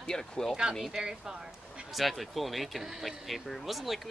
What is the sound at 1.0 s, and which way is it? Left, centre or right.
Speech, centre.